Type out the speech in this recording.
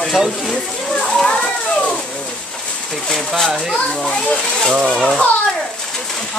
I told you. Pecan pie hit wrong. Uh-huh.